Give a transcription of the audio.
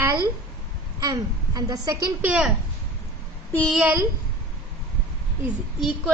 L M, and the second pair PL is equal.